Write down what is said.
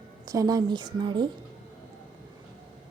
ಚೆನ್ನಾಗಿ ಮಿಕ್ಸ್ ಮಾಡಿ.